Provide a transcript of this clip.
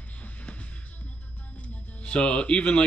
So even